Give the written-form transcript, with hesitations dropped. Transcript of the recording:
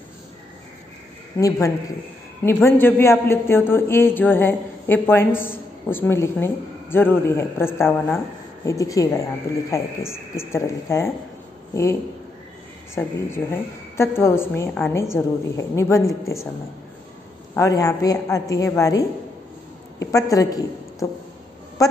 निबंध की। निबंध जब भी आप लिखते हो तो ये जो है ये पॉइंट्स उसमें लिखने ज़रूरी है। प्रस्तावना ये देखिएगा यहाँ पे लिखा है किस किस तरह लिखा है, ये सभी जो है तत्व उसमें आने ज़रूरी है निबंध लिखते समय। और यहाँ पे आती है बारी पत्र की, तो।